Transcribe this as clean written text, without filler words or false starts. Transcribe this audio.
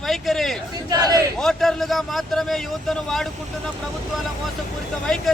వైఖరి, ఓటర్లుగా మాత్రమే యువతను వాడుకుంటున్న ప్రభుత్వాల మోసపూరిత వైఖరి.